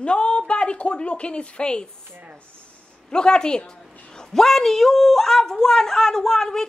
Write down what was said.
Nobody could look in his face. Yes. Look at it. When you have one-on-one with